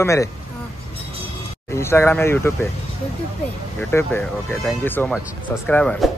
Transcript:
मेरे इंस्टाग्राम या YouTube pay? YouTube pay. YouTube pay. Okay, thank you so much subscriber.